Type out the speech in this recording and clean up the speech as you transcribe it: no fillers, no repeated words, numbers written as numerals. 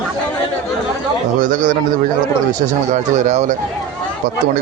അപ്പോൾ ഇതൊക്കെ തന്നെ വിഴിഞ്ഞം കടപ്പുറത്തെ വിശേഷങ്ങൾ, കാഴ്ചകൾ. രാവിലെ 10 മണി.